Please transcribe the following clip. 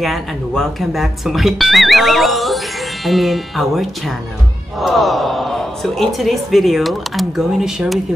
Again, and welcome back to my channel. I mean, our channel. So in today's video, I'm going to share with you